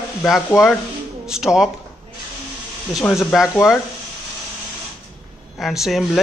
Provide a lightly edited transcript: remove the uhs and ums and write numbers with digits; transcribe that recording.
Backward, stop. This one is a backward and same left.